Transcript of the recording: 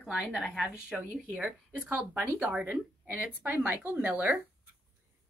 Line that I have to show you here is called Bunny Garden, and it's by Michael Miller.